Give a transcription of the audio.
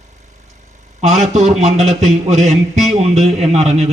ആലത്തൂർ മണ്ഡലത്തിൽ ഒരു MP ഉണ്ട് എന്നറിഞ്ഞത്.